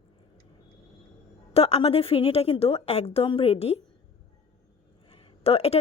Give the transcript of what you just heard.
তো আমাদের ফিরনিটা কিন্তু একদম রেডি। তো এটা।